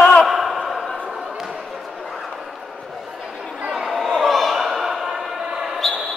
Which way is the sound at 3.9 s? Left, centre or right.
Centre.